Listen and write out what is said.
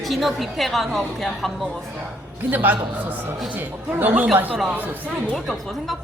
디너 뷔페 가서 그냥 밥 먹었어. 근데 맛 없었어, 그치? 너무 별로 먹을 게 맛이 없더라. 없었어. 별로 먹을 게 없어, 생각보다.